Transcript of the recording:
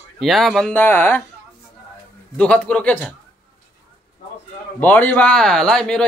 यहाँभन्दा दुखद कुरो के छ? बडीबालाई मेरो।